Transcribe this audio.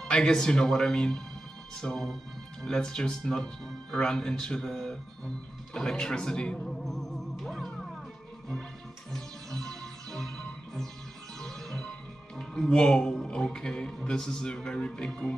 I guess you know what I mean. So let's just not run into the electricity. Whoa, okay, this is a very big Goomba.